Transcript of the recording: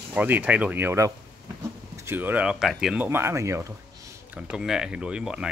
Có gì thay đổi nhiều đâu, chủ yếu là nó cải tiến mẫu mã là nhiều thôi. Còn công nghệ thì đối với bọn này.